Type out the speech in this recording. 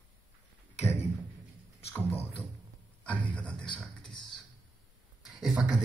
Kevin, sconvolto, arriva dal De Sanctis e fa cadere.